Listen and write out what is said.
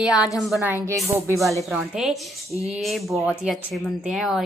ये आज हम बनाएंगे गोभी वाले परांठे। ये बहुत ही अच्छे बनते हैं और।